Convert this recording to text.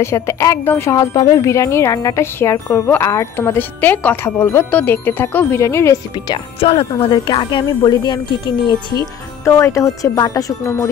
সাথে একদম সহজভাবে বিরিয়ানি রান্নাটা শেয়ার করব আর তোমাদের সাথে কথা বলবো। তো দেখতে থাকো বিরিয়ানির রেসিপিটা। চলো তোমাদেরকে আগে আমি বলে দিই আমি কি কি নিয়েছি। তো এটা হচ্ছে বাটা শুকনো মরিচ।